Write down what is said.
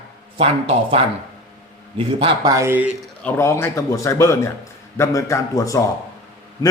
ฟันต่อฟัน นี่คือภาพไป ร้องให้ตำรวจไซเบอร์เนี่ยดำเนินการตรวจสอบ